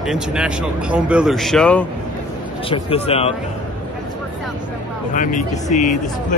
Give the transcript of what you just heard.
International Homebuilder Show. Check this out. Behind me, you can see display.